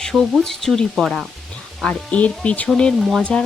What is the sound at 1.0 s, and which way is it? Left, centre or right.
Sizzle, centre.